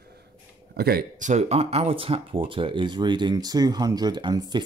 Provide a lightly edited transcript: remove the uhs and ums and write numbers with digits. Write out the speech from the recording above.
Okay, so our tap water is reading 250.